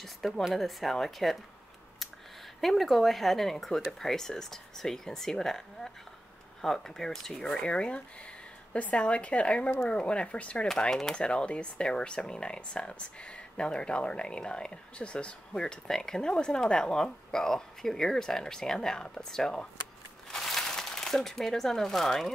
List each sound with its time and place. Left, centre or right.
0.0 s speech: centre
2.6 s speech: centre
7.5 s a woman's voice: centre
20.2 s crumpling: centre